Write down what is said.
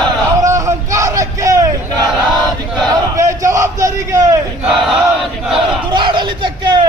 ಅವರ ಅಹಂಕಾರಕ್ಕೆ, ಅವರ ಬೇಜವಾಬ್ದಾರಿಗೆ, ಅವರ ದುರಾಡಳಿತಕ್ಕೆ.